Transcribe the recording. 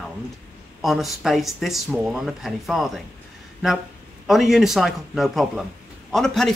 on a space this small on a penny farthing. Now, on a unicycle, no problem. On a penny